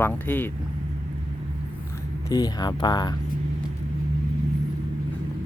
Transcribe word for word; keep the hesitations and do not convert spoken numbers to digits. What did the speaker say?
วังที่ ที่หาปลา